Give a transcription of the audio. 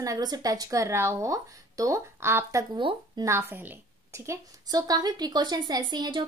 अगर उसे टच कर रहा हो तो आप तक वो ना फैले, ठीक है। सो काफी प्रिकॉशंस ऐसी हैं जो।